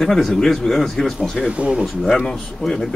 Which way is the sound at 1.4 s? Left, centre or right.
Right.